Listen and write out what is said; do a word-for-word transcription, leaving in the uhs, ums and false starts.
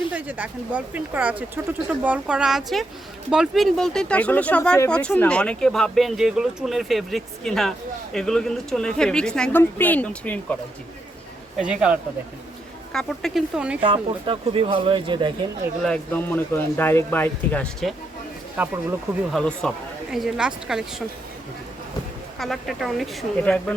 কিন্তু এই যে দেখেন বল প্রিন্ট করা আছে, ছোট ছোট বল করা আছে। বল প্রিন্ট বলতে তো আসলে সবার পছন্দের। অনেকে ভাববেন যে এগুলো চুনের ফেব্রিক্স কিনা, এগুলো কিন্তু চুনের ফেব্রিক্স না, একদম প্রিন্ট। একদম প্রিন্ট করা। জি, এই যে কালারটা দেখেন, কাপড়টা কিন্তু অনেক সুন্দর। কাপড়টা খুবই ভালো। এই যে দেখেন, এগুলো একদম মনে করেন ডাইরেক্ট বাইরে থেকে আসছে, কাপড়গুলো খুবই ভালো, সফট। এই যে লাস্ট কালেকশন, কালারটা এটা অনেক সুন্দর। এটা একবার।